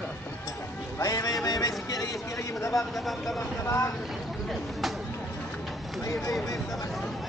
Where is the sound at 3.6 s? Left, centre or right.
Left.